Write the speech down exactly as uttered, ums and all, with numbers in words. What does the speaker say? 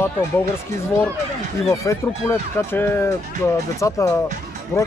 Български извор и в Етрополе, така че децата.